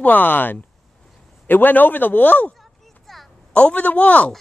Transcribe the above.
One. It went over the wall? Over the wall.